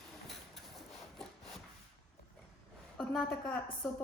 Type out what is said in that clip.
Одна така.